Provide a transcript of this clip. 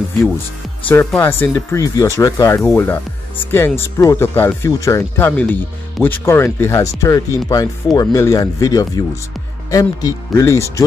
Views, surpassing the previous record holder, Skeng's Protocol featuring Tommy Lee, which currently has 13.4 million video views. Empty, released July.